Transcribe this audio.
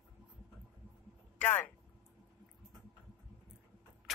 Done.